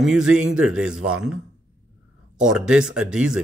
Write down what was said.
I'm using either this one or this adhesive.